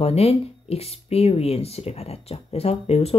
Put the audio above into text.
거는 experience를 받았죠. 그래서 매우